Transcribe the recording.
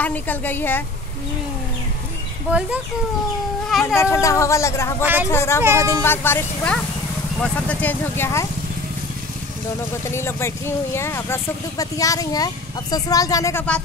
निकल गई है। बोल दो। ठंडा ठंडा हवा लग रहा है, बहुत अच्छा लग रहा है। बहुत दिन बाद बारिश हुआ, मौसम तो चेंज हो गया है। दोनों गोतनी लोग बैठी हुई हैं, अपना सुख दुख बतिया रही हैं। अब ससुराल जाने का बात।